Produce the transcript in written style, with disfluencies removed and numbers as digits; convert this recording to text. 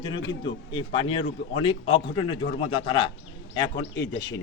কিন্তু এই পানিয়া রূপে অনেক অঘটনের জন্মদাতারা এখন এই দেশে নেই।